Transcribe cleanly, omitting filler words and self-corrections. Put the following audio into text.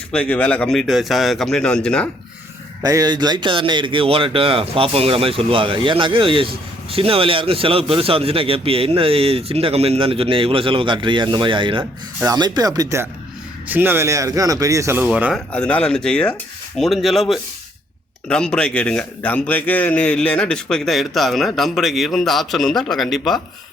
Brake வேலை complete வந்துச்சுன்னா லைட்டாக தானே இருக்குது, ஓடட்டும் பார்ப்போங்கிற மாதிரி சொல்லுவாங்க. ஏன்னாக்க சின்ன வேலையாக இருக்கும், செலவு பெருசாக வந்துச்சுன்னா கேட்பிய, என்ன சின்ன கம்ப்ளைண்ட் தானே சொன்னேன், இவ்வளோ செலவு காட்டுறிய, அந்த மாதிரி ஆகிடும். அது அமைப்பே அப்படித்தான், சின்ன வேலையாக இருக்கும், ஆனால் பெரிய செலவு வரும். அதனால என்ன செய்ய, முடிஞ்சளவு ட்ரம் பிரேக் எடுங்க. ட்ரம் பிரேக்கு இல்லைன்னா டிஸ்க் பிரேக் தான் எடுத்தாகணும். ட்ரம் பிரேக் இருந்த ஆப்ஷன் இருந்தால் கண்டிப்பாக.